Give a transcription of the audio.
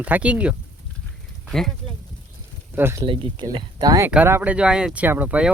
થાકી ગયો હે? તરસ લાગી કે લે. તો અહીંયા ઘર આપણે જો અહીંયા જ છે આપણો.